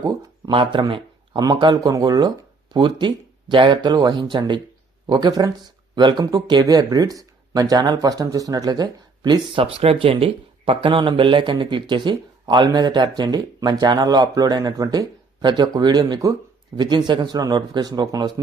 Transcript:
మాత్రమే. అమ్మకాలు కొనుగోలులో పూర్తి జాగ్రత్తలు వహించండి. Okay friends, welcome to KBR Breeds. మన channel first time చూస్తున్నట్లయితే ప్లీజ్ సబ్స్క్రైబ్ చేయండి. పక్కన ఉన్న బెల్ ఐకాన్ని క్లిక్ చేసి ఆల్ మీద ట్యాప్ చేయండి. మన ఛానల్లో అప్లోడ్ అయినటువంటి ప్రతి ఒక్క వీడియో మీకు వితిన్ సెకండ్స్లో నోటిఫికేషన్ రూపంలో వస్తుంది.